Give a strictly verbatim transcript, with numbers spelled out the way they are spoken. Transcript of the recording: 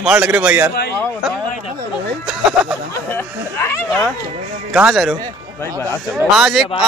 मार लग रहे भाई यार। कहाँ जा रहे हो? भाई बारात चल रहा हूँ। आज एक।